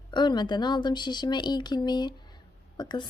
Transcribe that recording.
Örmeden aldım şişime ilk ilmeği. Bakın.